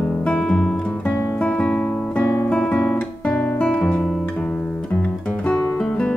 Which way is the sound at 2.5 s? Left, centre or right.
Centre.